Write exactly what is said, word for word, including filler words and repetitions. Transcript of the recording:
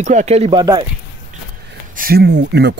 Ya Kelly baadaye. Simu nime.